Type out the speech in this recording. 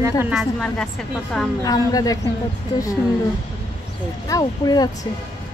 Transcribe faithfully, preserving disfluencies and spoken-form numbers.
দেখো নাজমার গাছের কত আমরা আমরা দেখেন কত সুন্দর। আ উপরে যাচ্ছে।